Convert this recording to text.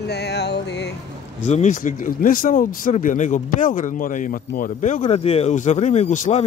Ne, ali... Zamisli, ne samo Srbija, nego Beograd mora imat more. Beograd je za vrijeme Jugoslavije.